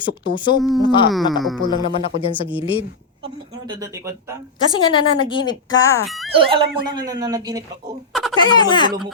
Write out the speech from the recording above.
Tusok-tusok. Nakaupo lang naman ako dyan sa gilid. Tamo nga dadati kwanta. Kasi nga nananaginip ka. Eh, alam mo na nga nananaginip ako. Kaya nga. Gulo-gulo mo.